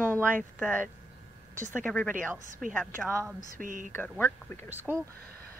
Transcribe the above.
Life that, just like everybody else, we have jobs, we go to work, we go to school.